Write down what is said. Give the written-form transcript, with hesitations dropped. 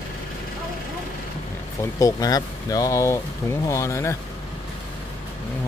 ฝนตกนะครับ เดี๋ยวเอาถุงห่อหน่อยนะ ถุงห่